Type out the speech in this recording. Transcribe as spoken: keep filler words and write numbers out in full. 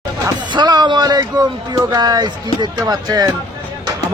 আসসালামু আলাইকুম প্রিয় গাইস, কি দেখতে পাচ্ছেন?